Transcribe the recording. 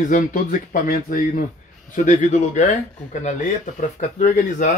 Organizando todos os equipamentos aí no seu devido lugar, com canaleta, para ficar tudo organizado.